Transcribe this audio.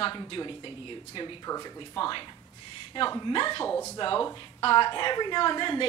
Not going to do anything to you. It's going to be perfectly fine. Now, metals, though, every now and then